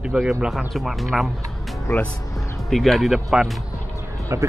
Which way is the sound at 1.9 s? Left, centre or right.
Left.